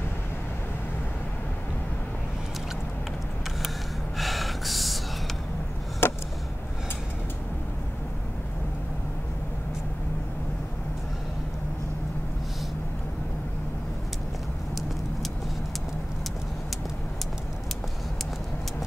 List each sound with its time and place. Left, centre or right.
4.2 s gasp: centre
6.0 s chop: left